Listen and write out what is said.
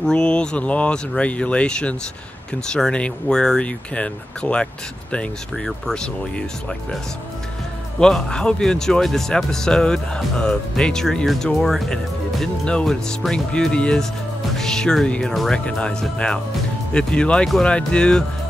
Rules and laws and regulations concerning where you can collect things for your personal use like this. Well, I hope you enjoyed this episode of Nature at Your Door, and if you didn't know what Spring Beauty is, I'm sure you're going to recognize it now. If you like what I do,